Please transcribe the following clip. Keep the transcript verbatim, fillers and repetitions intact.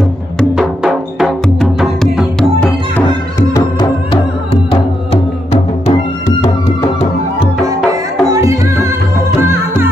फूला के तोड़ी लानू, फूला के तोड़ी लानू माला।